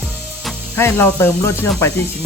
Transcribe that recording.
ให้เราเติมลวดเชื่อมไปที่ชิ้น